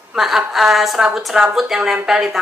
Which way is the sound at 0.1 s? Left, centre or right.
Centre.